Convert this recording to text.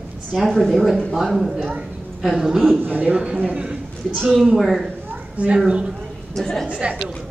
Stanford, they were at the bottom of the league. You know, they were kind of the team where they were. What's that? Stat builder.